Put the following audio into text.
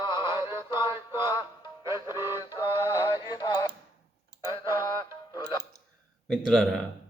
మిత్రులారా.